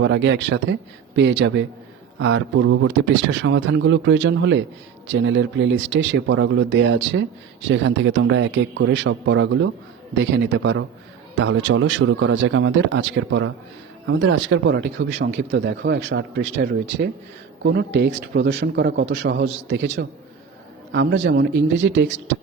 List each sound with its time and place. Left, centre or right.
0.0 s a man's voice: right